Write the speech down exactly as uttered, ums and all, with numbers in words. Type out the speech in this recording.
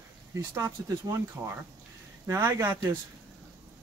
He stops at this one car. Now I got this.